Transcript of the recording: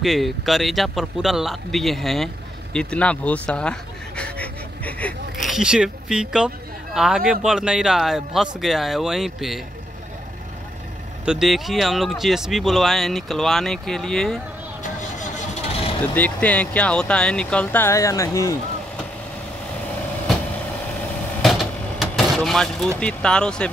के करेजा पर पूरा लाद दिए हैं इतना भूसा कि ये पिकअप आगे बढ़ नहीं रहा है, फंस गया है वहीं पे। तो देखिए हम लोग जेसीबी बुलवाए हैं निकलवाने के लिए, तो देखते हैं क्या होता है, निकलता है या नहीं। तो मजबूती तारों से।